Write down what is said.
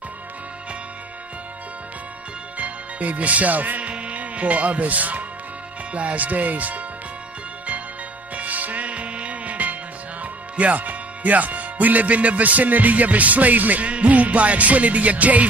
Save yourself for others. Last days. Yeah. We live in the vicinity of enslavement, ruled by a trinity of cave.